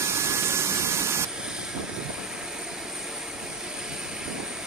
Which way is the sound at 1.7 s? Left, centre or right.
Centre.